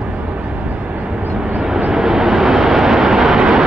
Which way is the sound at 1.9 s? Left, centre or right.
Centre.